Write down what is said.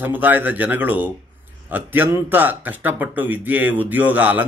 ಸಮುದಾಯದ ಜನಗಳು ಅತ್ಯಂತ ಕಷ್ಟಪಟ್ಟು ವಿದ್ಯೆ, ಉದ್ಯೋಗ,